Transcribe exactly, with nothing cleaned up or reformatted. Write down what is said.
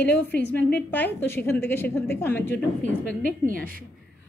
গেলেও fridge magnet পায়, তো সেখান থেকে সেখান থেকে আমার জন্য ফ্রিজ ম্যাগনেট নিয়ে আসে।